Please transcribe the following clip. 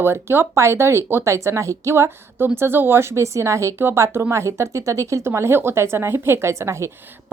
किंवा पायदळी ओतायचं नाही किंवा तुमचा जो वॉश बेसिन आहे किंवा बाथरूम आहे तर तिथं देखील तुम्हाला हे ओतायचं नाही, फेकायचं नाही.